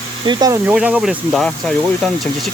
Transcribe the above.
일단은 요 작업을 했습니다. 자, 요거 일단 정지시.